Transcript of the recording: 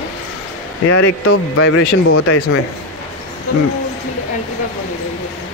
यार एक तो वाइब्रेशन बहुत है इसमें।